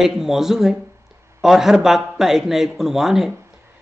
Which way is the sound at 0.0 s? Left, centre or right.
Centre.